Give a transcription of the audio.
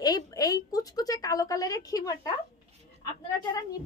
এই কুচকুচে কালো কালারের খিমারটা আপনারা যারা নিতে